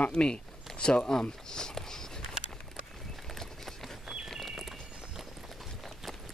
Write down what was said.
Not me. So,